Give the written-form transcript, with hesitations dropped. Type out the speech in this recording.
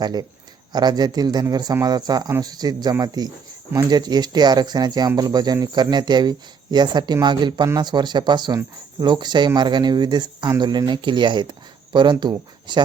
आले. राज्यातील धनगर समाजाचा अनुसूचित जमाती म्हणजेच ST आरक्षणाची अंमलबजावणी करण्यात यावी यासाठी मागील 50 वर्षापासून लोकशाही मार्गाने विविध आंदोलने केली आहेत. परंतु.